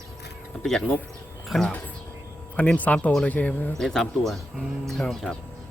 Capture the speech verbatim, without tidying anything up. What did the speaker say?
มันประหยัดงบ อัน ครับ อันนี้สามตัวเลยใช่ไหม เน้นสามตัว อืม ครับ ครับ